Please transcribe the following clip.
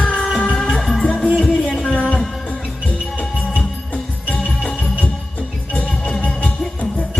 เชื่อพี่พี่เรียนมา